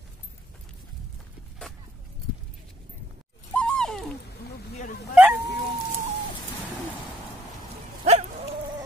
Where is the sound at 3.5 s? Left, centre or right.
Centre.